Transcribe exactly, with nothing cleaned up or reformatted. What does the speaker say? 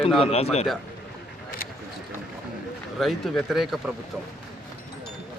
నాలుగు మధ్య రైతు వ్యతిరేక ప్రభుత్వం.